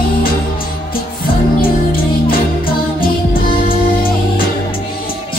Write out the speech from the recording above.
ติดฝนอยู่ด้วยกันก่อนได้ไหม